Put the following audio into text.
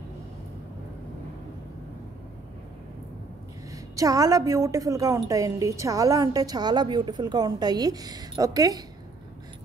చాలా బ్యూటిఫుల్గా ఉంటాయండి, చాలా అంటే చాలా బ్యూటిఫుల్గా ఉంటాయి. ఓకే.